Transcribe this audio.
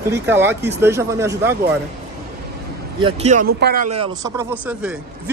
Clica lá que isso daí já vai me ajudar agora. E aqui, ó, no paralelo, só pra você ver.